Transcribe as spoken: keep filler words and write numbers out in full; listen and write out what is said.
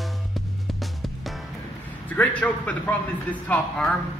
It's a great choke, but the problem is this top arm.